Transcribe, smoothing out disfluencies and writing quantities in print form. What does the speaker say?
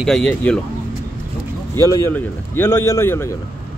ठीक है, ये लो ये लो ये लो ये लो ये लो ये लो ये लो ये लो।